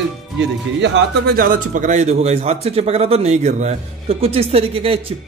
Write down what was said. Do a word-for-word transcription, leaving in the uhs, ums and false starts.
ये देखिए ये हाथों पे ज्यादा चिपक रहा है, ये देखो गाइस हाथ से चिपक रहा तो नहीं गिर रहा है। तो कुछ इस तरीके का ये चिप।